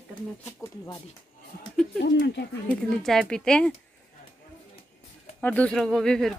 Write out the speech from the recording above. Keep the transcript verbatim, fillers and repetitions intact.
मैं सबको पिलवा दी। इतनी चाय पीते हैं और दूसरों को भी फिर।